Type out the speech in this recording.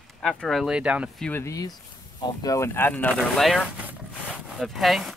After I lay down a few of these, I'll go and add another layer of hay.